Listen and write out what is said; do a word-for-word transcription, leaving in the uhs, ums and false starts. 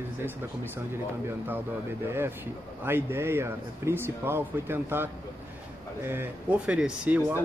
Presidência da Comissão de Direito Ambiental da O A B D F, a ideia principal foi tentar é, oferecer o